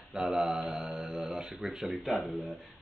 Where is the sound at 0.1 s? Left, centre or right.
Centre.